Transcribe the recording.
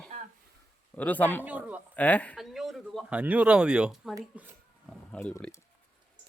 ഒരു 500 രൂപ. 500 രൂപ മതിയോ? മതി. അടിപൊളി.